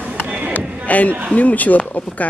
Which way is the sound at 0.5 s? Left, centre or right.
Left.